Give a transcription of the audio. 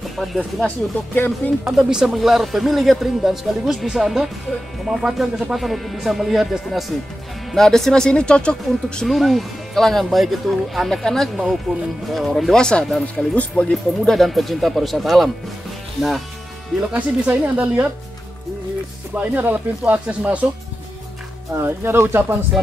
Tempat destinasi untuk camping. Anda bisa menggelar family gathering dan sekaligus bisa Anda memanfaatkan kesempatan untuk bisa melihat destinasi. Nah, destinasi ini cocok untuk seluruh kalangan, baik itu anak-anak maupun orang dewasa, dan sekaligus bagi pemuda dan pecinta pariwisata alam. Nah, di lokasi bisa ini Anda lihat, di sebelah ini adalah pintu akses masuk. Nah, ini ada ucapan selamat.